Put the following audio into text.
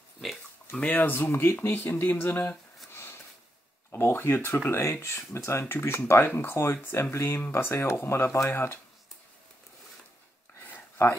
Nee, mehr Zoom geht nicht in dem Sinne. Aber auch hier Triple H mit seinem typischen Balkenkreuz-Emblem, was er ja auch immer dabei hat. War